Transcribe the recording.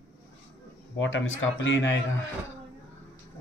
Bottom इसका plane आएगा।